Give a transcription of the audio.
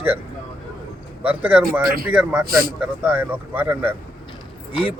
గారు, భరత్ గారు, మా ఎంపీ గారు మాట్లాడిన తర్వాత ఆయన ఒకటి మాట అన్నారు. ఈ